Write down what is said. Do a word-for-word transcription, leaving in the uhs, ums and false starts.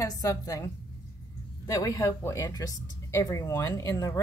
Have something that we hope will interest everyone in the room.